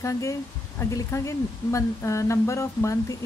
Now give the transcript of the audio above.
اگے لکھاں گے number of month.